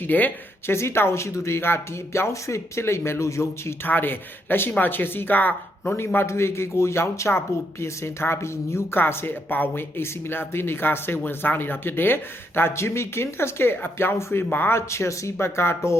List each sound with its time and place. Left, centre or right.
0.1 s speech: left
0.7 s speech: left
3.8 s speech: left
6.1 s speech: left
9.0 s speech: left
14.8 s speech: left